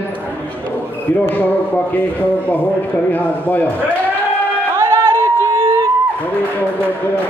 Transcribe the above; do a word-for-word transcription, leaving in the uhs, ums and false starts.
Piros sarokba, kék sarokba, Holcska Richárd Baja. Hajrá, Ricsi! Szorítozó.